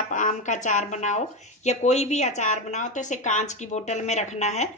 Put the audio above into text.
आप आम का अचार बनाओ या कोई भी अचार बनाओ तो इसे कांच की बोतल में रखना है।